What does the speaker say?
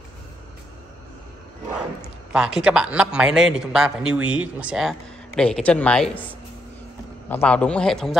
Và khi các bạn lắp máy lên thì chúng ta phải lưu ý, chúng ta sẽ để cái chân máy nó vào đúng hệ thống.